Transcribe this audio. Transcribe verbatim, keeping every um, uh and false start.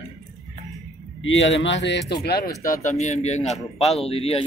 Y además de esto, claro, está también bien arropado, diría yo.